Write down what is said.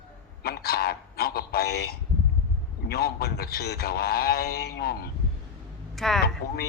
มันขาดเฮาก็ไป โยมเพิ่นก็ซื้อถวายโยม ค่ะ หลวงปู่ม